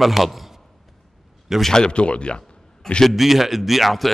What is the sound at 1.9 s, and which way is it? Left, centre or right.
Speech, left.